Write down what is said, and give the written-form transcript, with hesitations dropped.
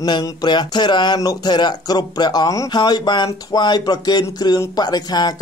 និងព្រះថេរានុថេរៈគ្រប់ព្រះអង្គ ហើយបានថ្វាយប្រគេនគ្រឿងបរិក្ខារ។